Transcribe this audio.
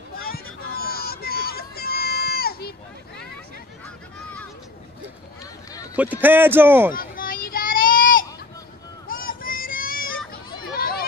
Put the pads on. Come on, you got it.